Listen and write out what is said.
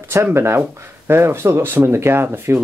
September now. I've still got some in the garden, a few.